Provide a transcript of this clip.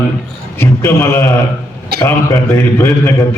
जितकं मला काम करता येईल, प्रयत्न करता.